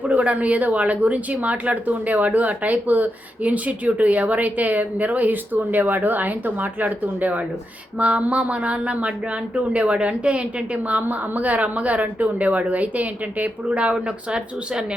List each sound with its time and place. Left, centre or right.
0.0 s speech: right